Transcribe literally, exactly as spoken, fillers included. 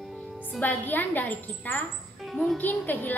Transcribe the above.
Sebagian dari kita mungkin kehilangan.